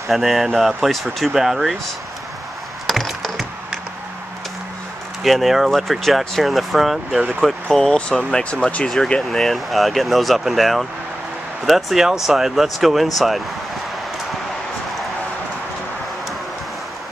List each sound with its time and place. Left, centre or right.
0.1 s speech: centre
2.9 s a sound: centre
5.2 s speech: centre
7.7 s speech: centre
9.3 s speech: centre